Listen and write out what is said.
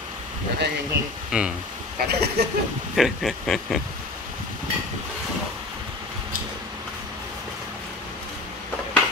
เดี๋ยวให้เฮงๆ อืม ครับ